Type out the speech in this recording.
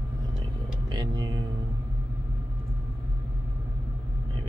Let me go menu. Maybe.